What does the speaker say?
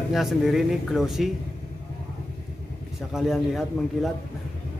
Sendiri ini glossy, bisa kalian lihat mengkilat.